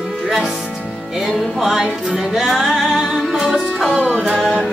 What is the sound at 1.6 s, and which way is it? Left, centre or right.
Music, centre.